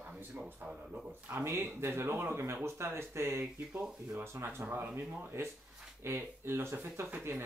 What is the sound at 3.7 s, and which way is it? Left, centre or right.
Speech, centre.